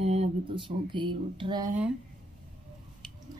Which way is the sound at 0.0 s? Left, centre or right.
Right.